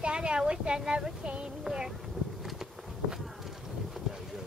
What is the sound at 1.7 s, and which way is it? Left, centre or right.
Speech, centre.